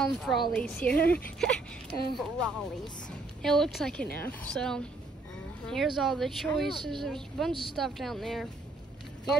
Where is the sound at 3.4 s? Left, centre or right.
Centre.